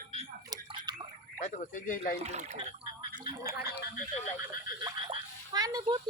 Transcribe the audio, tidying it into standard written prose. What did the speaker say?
তাই তো বলছি, এই যে লাইনটা। পানি।